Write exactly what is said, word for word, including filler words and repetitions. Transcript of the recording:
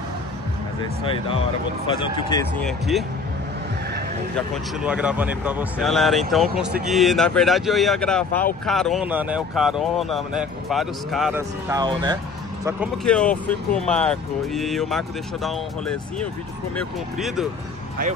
Mas é isso aí, da hora. Vou fazer um truquezinho aqui. Já continua gravando aí pra vocês. Galera, então eu consegui... Na verdade eu ia gravar o carona, né? O carona, né? Com vários caras e tal, né? Só como que eu fui com o Marco e o Marco deixou dar um rolezinho, o vídeo ficou meio comprido. Aí eu